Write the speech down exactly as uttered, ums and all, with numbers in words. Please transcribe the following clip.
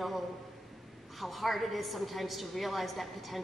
Know how hard it is sometimes to realize that potential.